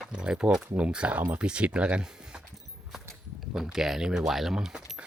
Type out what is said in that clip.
ไว้พวกหนุ่มสาวมาพิชิตแล้วกัน คนแก่นี่ไม่ไหวแล้วมั้ง